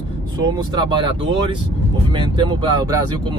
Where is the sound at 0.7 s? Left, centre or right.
Centre.